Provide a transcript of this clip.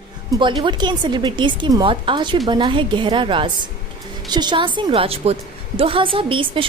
बॉलीवुड के इन सेलिब्रिटीज की मौत आज भी बना है गहरा राज। सुशांत सिंह राजपूत 2020 में।